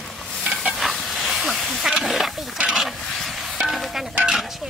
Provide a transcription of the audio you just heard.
មកម្សៅការីដាក់ពីកញ្ចប់វាកាន់តែដុតឆ្ងាញ់។